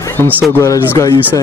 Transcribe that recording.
I'm so glad I just got you saying.